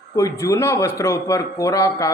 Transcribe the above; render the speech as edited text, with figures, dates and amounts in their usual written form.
કોઈ જૂના વસ્ત્રો ઉપર કોરા.